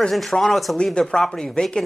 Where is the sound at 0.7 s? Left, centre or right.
Centre.